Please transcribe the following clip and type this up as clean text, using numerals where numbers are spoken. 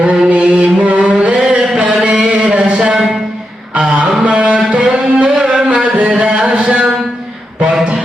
তুমি মোদের প্রাণের আশা, আমাতুন নূর মাদ্রাসা, পথ।